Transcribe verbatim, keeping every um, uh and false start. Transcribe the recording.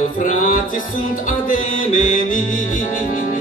Frații sunt ademeniți.